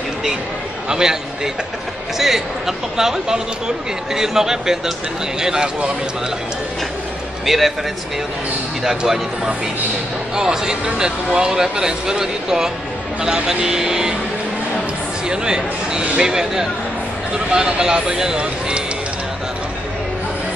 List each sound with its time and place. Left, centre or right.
0.8 s a man's voice: centre
7.4 s a man's voice: centre
8.8 s speech: centre
15.2 s speech: centre
17.5 s speech: right